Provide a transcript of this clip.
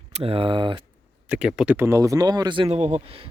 Таке по типу наливного резинового.